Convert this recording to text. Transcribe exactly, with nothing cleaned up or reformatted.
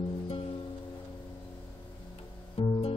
(no speech)